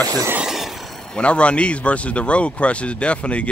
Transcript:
When I run these versus the road crushers, definitely